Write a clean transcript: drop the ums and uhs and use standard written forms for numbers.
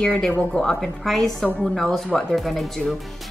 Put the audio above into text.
They will go up in price, so who knows what they're gonna do.